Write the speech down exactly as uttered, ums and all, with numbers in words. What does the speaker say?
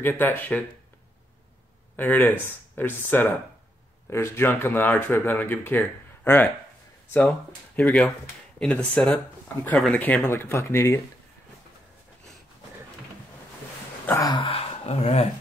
Forget that shit. There it is. There's the setup. There's junk on the archway, but I don't give a care. All right. So, here we go. Into the setup. I'm covering the camera like a fucking idiot. Ah, all right.